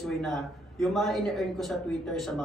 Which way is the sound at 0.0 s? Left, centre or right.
Centre.